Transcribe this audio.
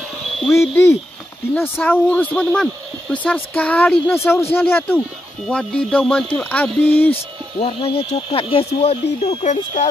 Widih, dinosaurus teman-teman. Besar sekali dinosaurusnya, lihat tuh. Wadidaw, mantul abis. Warnanya coklat guys. Wadidaw, keren sekali.